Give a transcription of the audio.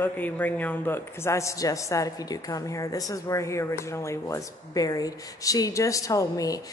Book, or you bring your own book, because I suggest that if you do come here. This is where he originally was buried. She just told me.